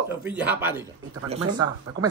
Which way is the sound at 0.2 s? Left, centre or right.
Centre.